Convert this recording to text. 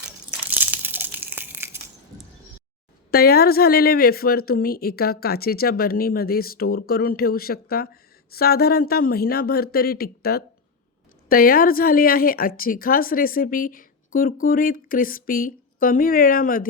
तयार झालेले वेफर तुम्ही एका काचेच्या बरणीमध्ये स्टोअर करून ठेवू शकता. साधारणतः महिनाभर तरी टिकतात. तयार झाली आहे आजची खास रेसिपी, कुरकुरीत क्रिस्पी, कमी वेळामध्ये.